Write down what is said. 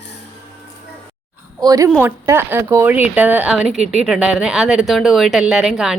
ഒരു മുട്ട കോഴിയിട്ടത് അവന് കിട്ടിയിട്ടുണ്ടായിരുന്നേ. അതെടുത്തുകൊണ്ട് പോയിട്ട് എല്ലാവരെയും.